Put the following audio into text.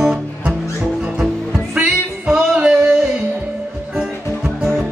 Free falling.